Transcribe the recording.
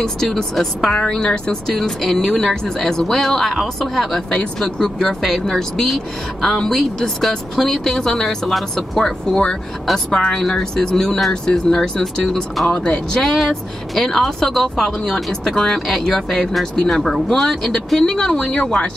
Students, aspiring nursing students, and new nurses as well. I also have a Facebook group, Your Fave Nurse B. We discuss plenty of things on there. It's a lot of support for aspiring nurses, new nurses, nursing students, all that jazz. And also go follow me on Instagram at Your Fave Nurse B #1. And depending on when you're watching